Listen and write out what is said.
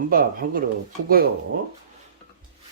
밥 한 그릇 푸고요.